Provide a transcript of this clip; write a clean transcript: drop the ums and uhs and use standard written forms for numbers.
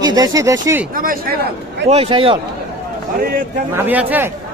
কি দেশি? দেশি কই সাইল নাভি আছে?